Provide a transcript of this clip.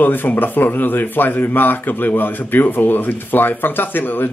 This one, but I've flown another. It flies remarkably well. It's a beautiful little thing to fly. Fantastic little